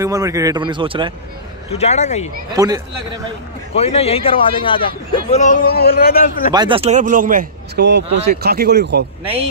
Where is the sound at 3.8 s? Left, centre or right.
Centre.